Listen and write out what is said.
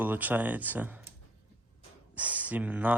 Получається 17.